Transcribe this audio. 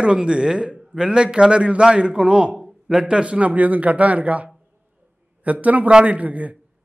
வந்து வெள்ளை கலரில் தான் இருக்கணும் லெட்டர்ஸ்னு அப்படி எதுவும் கட்டாயம் இருக்கா? எத்தனை ப்ராடக்ட் இருக்குது.